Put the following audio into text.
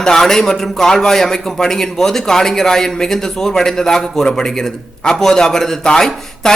அந்த அணை மற்றும் கால்வாய் அமைக்கும் பணியின் போது காளிங்கராயன் மிகுந்த சோர்வடைந்ததாக கூறப்படுகிறது. அப்போது அவரது தாய்